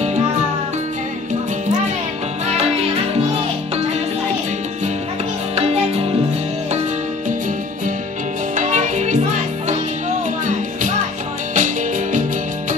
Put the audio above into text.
Parent. Lucky. Lucky. Lucky student. Merry Christmas.